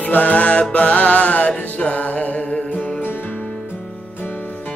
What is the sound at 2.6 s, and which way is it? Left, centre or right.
Music, left.